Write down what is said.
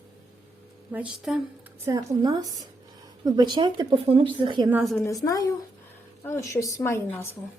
Бачите, це у нас, вибачайте, по фаленопсисах я назви не знаю, але щось має назву.